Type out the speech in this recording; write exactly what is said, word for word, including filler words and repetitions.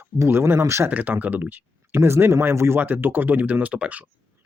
Були, вони нам ще три танка дадуть. І ми з ними маємо воювати до кордонів дев'яносто першого.